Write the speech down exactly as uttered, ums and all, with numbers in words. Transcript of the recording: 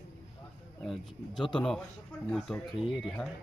Jotono muito khe riha.